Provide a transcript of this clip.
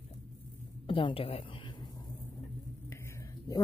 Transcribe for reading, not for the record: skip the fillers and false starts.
Don't do it.